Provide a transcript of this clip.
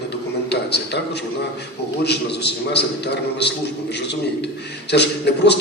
Документація. Також вона погоджена з усіма санітарними службами. Ви ж розумієте, це ж не просто.